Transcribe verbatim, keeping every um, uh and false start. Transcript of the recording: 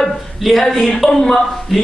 لهذه الأمة.